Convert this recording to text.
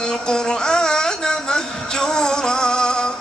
القرآن مهجورا.